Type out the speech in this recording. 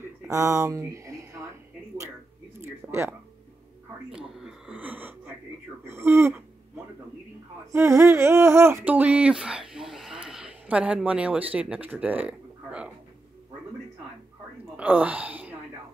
Yeah. I have to leave. If I'd had money, I would have stayed an extra day. Ugh.